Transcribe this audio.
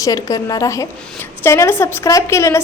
Share करणार आहे. चॅनलला सबस्क्राईब केलं.